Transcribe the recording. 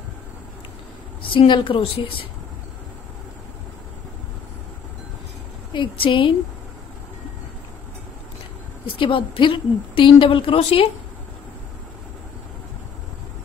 Single crochet से, एक chain, इसके बाद फिर 3 डबल क्रोशिया।